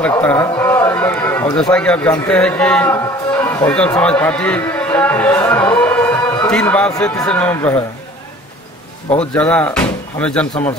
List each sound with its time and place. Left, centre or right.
0.0 s a man's voice: centre
9.3 s speech: centre